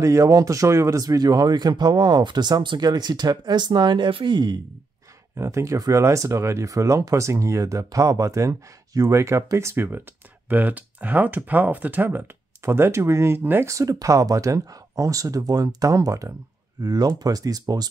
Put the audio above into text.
I want to show you with this video how you can power off the Samsung Galaxy Tab S9 FE. And I think you've realized it already. If you're long pressing here the power button, you wake up Bixby with it. But how to power off the tablet? For that you will need next to the power button also the volume down button. Long press these both.